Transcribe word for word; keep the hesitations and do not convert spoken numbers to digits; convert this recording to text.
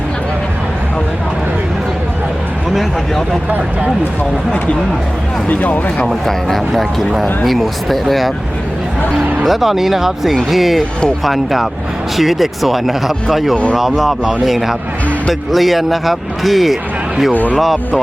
เอาเลย โมเมนต์เขาเดี๋ยวไปพุ่มเขาให้กิน ที่เจ้าเอาไป ข้าวมันไก่นะครับน่ากินมากมีหมูสเต๊ะด้วยครับ และตอนนี้นะครับสิ่งที่ผูกพันกับชีวิตเด็กสวนนะครับ ก็อยู่ล้อมรอบเรานี่เองนะครับ ตึกเรียนนะครับที่อยู่รอบตัว